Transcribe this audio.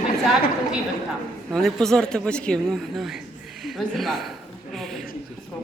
Спеціально потрібен там. Ну не позорте батьків, ну давай. Розірвати. Попробуйте.